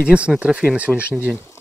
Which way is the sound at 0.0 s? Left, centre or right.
Centre.